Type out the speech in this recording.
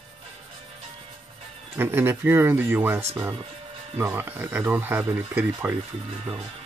And if you're in the U.S., man, no, I don't have any pity party for you, no.